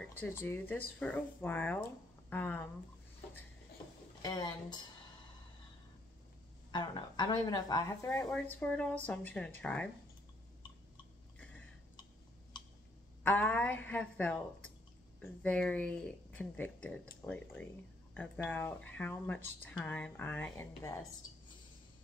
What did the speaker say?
To do this for a while, and I don't know. I don't even know if I have the right words for it all, so I'm just going to try. I have felt very convicted lately about how much time I invest.